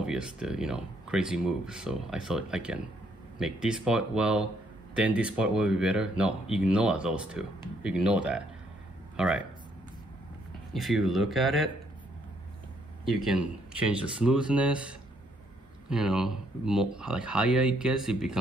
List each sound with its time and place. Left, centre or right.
0.0 s speech: centre
10.7 s speech: centre
13.0 s speech: centre